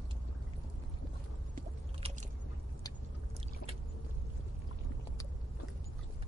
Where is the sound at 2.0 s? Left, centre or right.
Centre.